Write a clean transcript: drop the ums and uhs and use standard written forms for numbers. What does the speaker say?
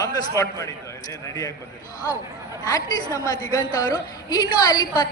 On the spot ಮಾಡಿದ್ದು, ರೆಡಿಯಾಗಿ ಬಂದಿದ್ದು. That is ನಮ್ಮ ದಿಗಂತ್ ಅವರು. ಇನ್ನು ಅಲ್ಲಿ.